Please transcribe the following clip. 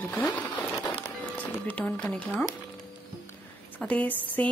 இருக்குது. ஸோ இப்படி டர்ன் பண்ணிக்கலாம். அதே சேம்.